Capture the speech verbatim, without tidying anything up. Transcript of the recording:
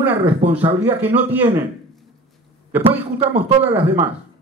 Una responsabilidad que no tienen. Después discutamos todas las demás.